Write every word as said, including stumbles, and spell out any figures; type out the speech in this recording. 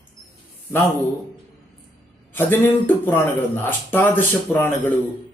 ನಾವು ಹದಿನೆಂಟು ಪುರಾಣಗಳನ್ನು, ಅಷ್ಟಾದಶ ಪುರಾಣಗಳು.